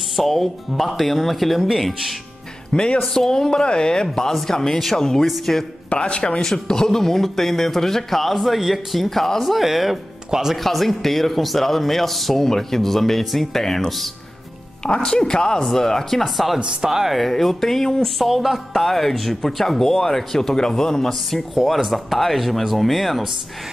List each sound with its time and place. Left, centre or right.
0.1 s a man's voice: centre
2.7 s a man's voice: centre
5.9 s a man's voice: left
6.4 s speech: centre
10.6 s a man's voice: centre
15.0 s a man's voice: centre
16.5 s speech: right
16.9 s speech: centre
17.2 s speech: centre
18.2 s a man's voice: centre